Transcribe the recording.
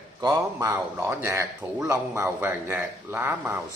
Có màu đỏ nhạt, phủ lông màu vàng nhạt, lá màu.